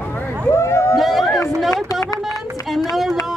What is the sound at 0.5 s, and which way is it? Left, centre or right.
Speech, left.